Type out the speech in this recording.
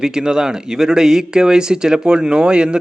ലഭിക്കുന്നതാണ്. ഇവരുടെ eKYC ചിലപ്പോൾ നോ എന്ന്.